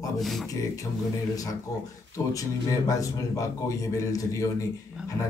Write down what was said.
아버지께 경건회를 쌓고 또 주님의 말씀을 받고 예배를 드리오니 하나님.